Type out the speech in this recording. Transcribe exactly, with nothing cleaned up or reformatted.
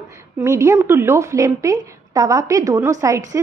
Medium to low flame पे तवा पे दोनों साइड से।